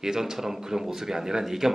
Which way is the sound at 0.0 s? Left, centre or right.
Centre.